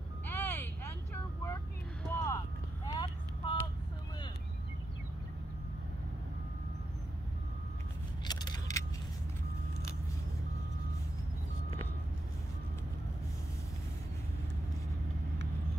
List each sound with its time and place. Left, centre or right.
0.3 s vehicle: centre
2.0 s clip-clop: centre
2.9 s vehicle: centre
8.2 s a sound: centre